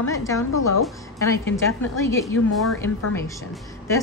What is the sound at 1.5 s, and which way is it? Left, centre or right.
A woman's voice, centre.